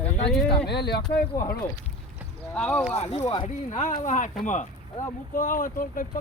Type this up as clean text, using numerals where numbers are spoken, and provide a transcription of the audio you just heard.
કાકાજી, તમે લ્યો કે એક વાહડો. આવો વાલી વાહડી ના આવે હાથમાં. અરે મૂકો આવો તો કઈ.